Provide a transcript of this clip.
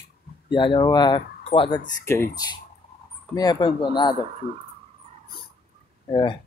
E ali é a quadra de skate. Meio abandonada aqui. É.